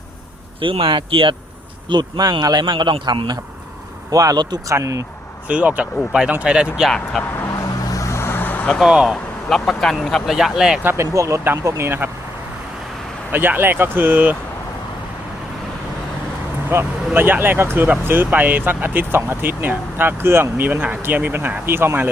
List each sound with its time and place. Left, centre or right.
0.6 s speech: right
1.9 s a man's voice: right
4.1 s speech: right
4.7 s speech: right
5.5 s speech: centre
6.9 s speech: centre
7.3 s vehicle: left; by 8.8 s centre
8.8 s speech: centre
9.0 s speech: centre
10.3 s speech: centre
10.8 s speech: right
13.3 s speech: right
16.7 s speech: right